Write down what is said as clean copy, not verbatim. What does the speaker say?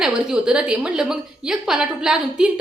वरती होतं ना ते. म्हणलं मग एक पाना तुटला, अजून तीन.